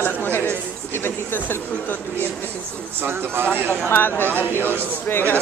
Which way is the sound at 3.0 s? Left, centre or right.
Right.